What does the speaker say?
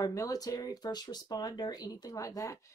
Military, first responder, anything like that.